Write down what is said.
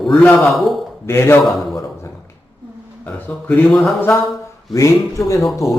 올라가고 내려가는 거라고 생각해. 알았어? 그림은 항상 왼쪽에서부터.